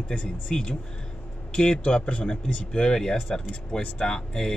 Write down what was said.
Sencillo que toda persona en principio debería estar dispuesta